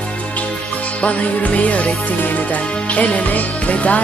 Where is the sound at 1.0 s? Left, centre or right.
Left.